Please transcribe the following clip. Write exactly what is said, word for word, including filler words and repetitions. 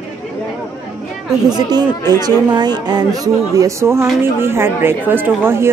Visiting H M I and zoo, we are so hungry, we had breakfast over here.